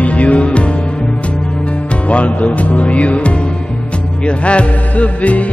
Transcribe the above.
You, wonderful you, it had to be.